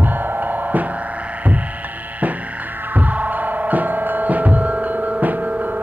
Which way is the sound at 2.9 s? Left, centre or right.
Right.